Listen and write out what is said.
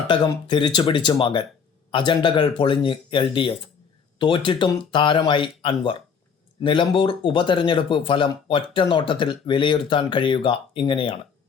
തട്ടകം തിരിച്ചുപിടിച്ച് മകൻ. അജണ്ടകൾ പൊളിഞ്ഞ് LDF. തോറ്റിട്ടും താരമായി അൻവർ. നിലമ്പൂർ ഉപതെരഞ്ഞെടുപ്പ് ഫലം ഒറ്റ നോട്ടത്തിൽ വിലയിരുത്താൻ കഴിയുക ഇങ്ങനെയാണ്.